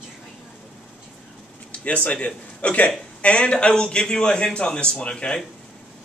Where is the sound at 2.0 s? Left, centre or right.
Left.